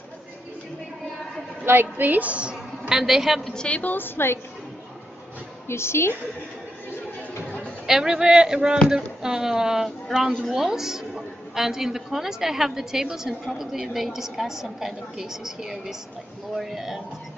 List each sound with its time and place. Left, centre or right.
1.6 s a woman's voice: right
2.9 s a woman's voice: centre
3.6 s a woman's voice: left
3.9 s a woman's voice: left
5.7 s a woman's voice: left
7.4 s music: left
7.8 s a woman's voice: centre